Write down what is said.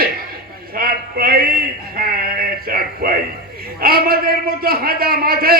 Surprise, হ্যাঁ surprise. আমাদের মতো হাজা মাথায়।